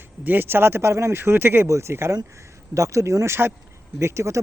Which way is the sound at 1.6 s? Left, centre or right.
Right.